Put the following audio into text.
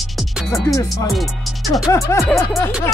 Ez a gőzhajó.